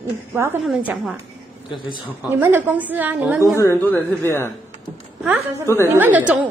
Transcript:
我要跟他们讲话。跟谁讲话？你们的公司啊，你们公司人都在这边。啊？都在你们的总。